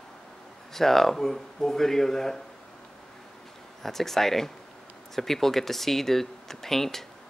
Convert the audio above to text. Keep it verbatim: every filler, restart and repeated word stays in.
So We'll, we'll video that. That's exciting. So people get to see the, the paint.